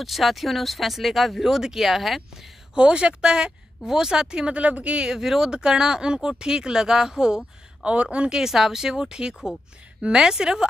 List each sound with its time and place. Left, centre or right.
0.0 s speech: centre
2.7 s speech: right
5.0 s speech: centre
7.9 s speech: right
8.4 s speech: centre